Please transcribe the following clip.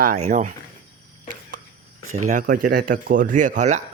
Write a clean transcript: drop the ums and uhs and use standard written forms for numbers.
เนาะ เสร็จแล้วก็จะได้ตะโกนเรียกเขาละ